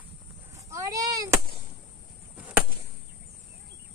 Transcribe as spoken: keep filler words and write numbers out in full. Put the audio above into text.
Orange.